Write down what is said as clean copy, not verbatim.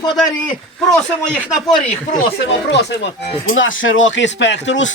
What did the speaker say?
Господарі, просимо їх на поріг, просимо, просимо. У нас широкий спектр.